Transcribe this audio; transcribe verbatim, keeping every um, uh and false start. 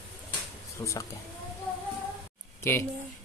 Rusak ya. Oke.